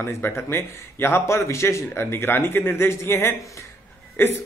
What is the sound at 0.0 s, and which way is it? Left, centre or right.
Speech, left.